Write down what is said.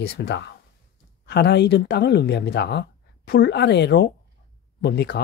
있습니다. 하나일은 땅을 의미합니다. 풀 아래로 뭡니까?